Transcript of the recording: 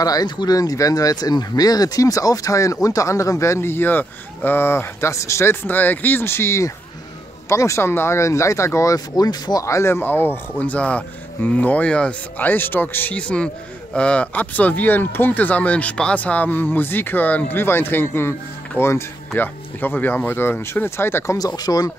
Eintrudeln, die werden wir jetzt in mehrere Teams aufteilen. Unter anderem werden die hier das Stelzendreieck, Riesenski, Baumstammnageln, Leitergolf und vor allem auch unser neues Eisstockschießen absolvieren, Punkte sammeln, Spaß haben, Musik hören, Glühwein trinken und ja, ich hoffe, wir haben heute eine schöne Zeit. Da kommen sie auch schon.